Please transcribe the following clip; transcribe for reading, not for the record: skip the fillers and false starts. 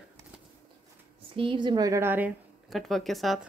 Sleeves embroidered आ रहे हैं cutwork के साथ।